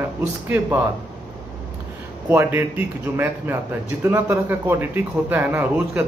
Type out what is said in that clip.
उसके बाद क्वाड्रेटिक जो मैथ में आता है, जितना तरह का क्वाड्रेटिक होता है ना, रोज का